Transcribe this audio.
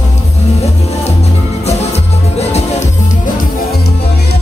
(no speech)